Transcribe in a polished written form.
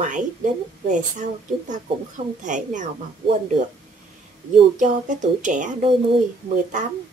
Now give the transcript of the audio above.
Mãi đến về sau chúng ta cũng không thể nào mà quên được. Dù cho cái tuổi trẻ đôi mươi, 18.